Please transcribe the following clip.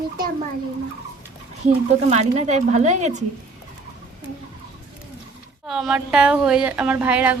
তোকে মারি না তাই ভালো হয়ে গেছি। আমারটা হয়ে, আমার ভাইয়ের।